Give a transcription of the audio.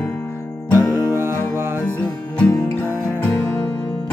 पर आवाज़ हूँ मैं।